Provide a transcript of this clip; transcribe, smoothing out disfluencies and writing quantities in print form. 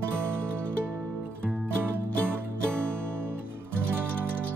(no speech)